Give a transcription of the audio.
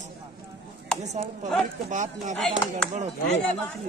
ये सब पब्लिक के बात में आवे गड़बड़ होता है।